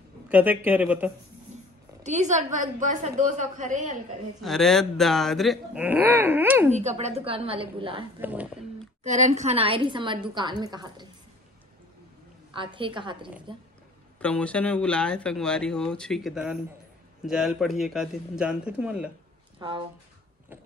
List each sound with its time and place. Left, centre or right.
0.3 s speech: centre
2.0 s a woman's voice: right
4.4 s speech: centre
6.7 s a woman's voice: right
8.2 s speech: centre
9.0 s a woman's voice: right
12.5 s a woman's voice: centre
14.2 s speech: centre
19.6 s a woman's voice: centre